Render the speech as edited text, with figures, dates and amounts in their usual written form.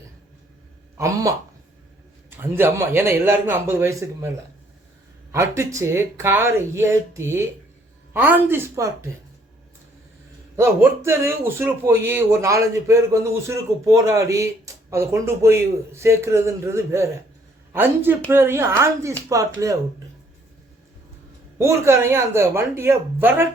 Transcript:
அம்மா, 5 அம்மா, ஏன்னா எல்லாருக்குமே 50 வயசுக்கு மேலே, அடித்து காரை ஏற்றி on the spot. அதான் ஒருத்தர் உசுறு போய் ஒரு 4-5 பேருக்கு வந்து உசுருக்கு போராடி அதை கொண்டு போய் சேர்க்கறதுன்றது வேற. 5 பேரையும் ஆன் the ஸ்பாட்லேயே out. ஊர்க்காரங்க அந்த வண்டியை.